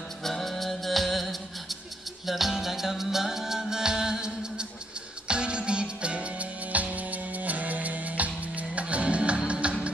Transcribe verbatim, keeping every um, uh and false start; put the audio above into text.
Brother, love me like a mother. Will you be there?